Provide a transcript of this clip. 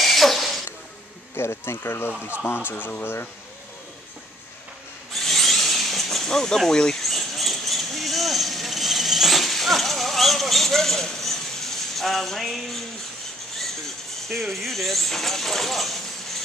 Gotta thank our lovely sponsors over there. Oh, double wheelie. What are you doing? I don't know who did that. Lane 2, you did. That's what I.